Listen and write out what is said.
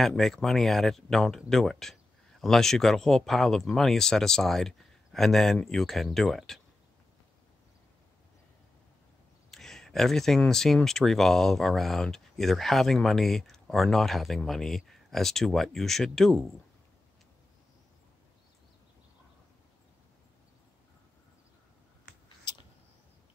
Make money at it, don't do it. Unless you've got a whole pile of money set aside, and then you can do it. Everything seems to revolve around either having money or not having money as to what you should do.